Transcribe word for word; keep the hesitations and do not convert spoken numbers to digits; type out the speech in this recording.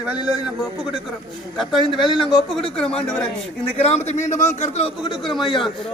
வேலையில நாங்க ஒப்பு கொடுக்கிறோம் கர்த்தா. இந்த வேலையில நாங்க ஒப்பு கொடுக்கிறோம் ஆண்டவரே. இந்த கிராமத்தை மீண்டும் கருத்துல ஒப்பு கொடுக்கிறோம் ஐயா.